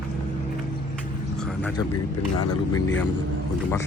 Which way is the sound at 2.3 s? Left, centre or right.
Left.